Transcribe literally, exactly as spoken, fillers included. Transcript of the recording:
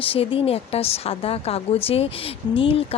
সেদিন একটা সাদা কাগজে নীল।